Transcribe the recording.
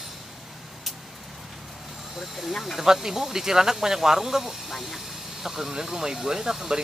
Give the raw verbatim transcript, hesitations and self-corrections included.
Perut kenyang. Tempat ibu di Cilandak banyak warung nggak, Bu? Banyak. Tak kemudian rumah ibu aja tak.